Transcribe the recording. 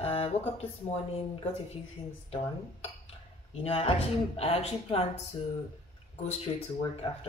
I woke up this morning, got a few things done. You know, I actually planned to go straight to work after.